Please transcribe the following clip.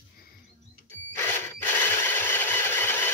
(no speech)